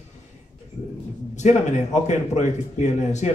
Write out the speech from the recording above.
Siellä menee Aken projektit pieleen, siellä